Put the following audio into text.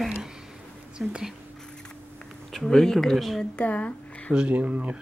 Смотри. Что, выигрываешь? Да. Подожди, мне.